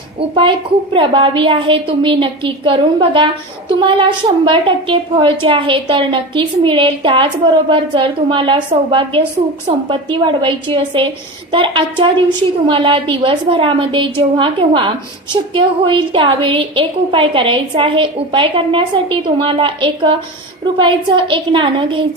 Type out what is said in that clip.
उपाय खूप प्रभावी आहे, तुम्ही नक्की करून बघा. तुम्हाला 100% फळ जे आहे तर नक्कीच मिळेल. त्याचबरोबर जर तुम्हाला सौभाग्य, सुख, संपत्ती वाढवायची असेल तर आजच्या दिवशी तुम्हाला दिवसभरामध्ये जेव्हा केव्हा शक्य होईल त्यावेळी एक उपाय करायचा आहे. उपाय करण्यासाठी तुम्हाला 1 रुपयाचं एक नाणं घ्यायचं.